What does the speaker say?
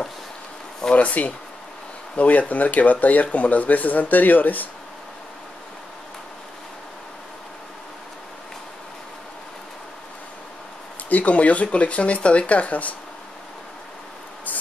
Ahora sí, no voy a tener que batallar como las veces anteriores. Y como yo soy coleccionista de cajas,